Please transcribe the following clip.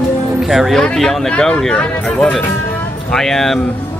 Karaoke on the go here. I love it. I am.